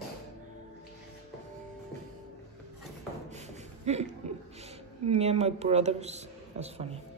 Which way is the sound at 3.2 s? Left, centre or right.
Centre.